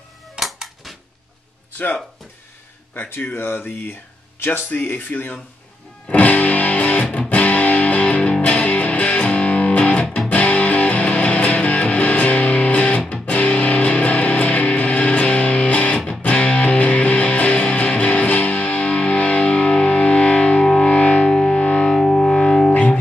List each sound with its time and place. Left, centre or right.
0.4 s music: centre
3.1 s speech: left
6.0 s music: left
21.3 s music: centre
21.9 s music: centre